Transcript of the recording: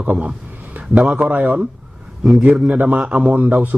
Ko moom dama ko rayoon ngir ne dama amoon ndaw su.